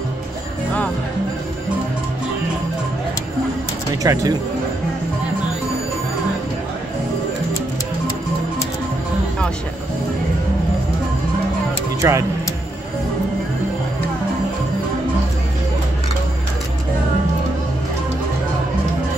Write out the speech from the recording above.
Oh. Let me try two. Oh shit. You tried.